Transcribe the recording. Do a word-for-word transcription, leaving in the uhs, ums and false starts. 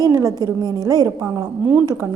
நில திருமேனியில் இருப்பாங்களாம். மூன்று கண்.